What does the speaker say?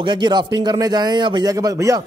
हो गया कि राफ्टिंग करने जाएं या भैया के पास। भैया।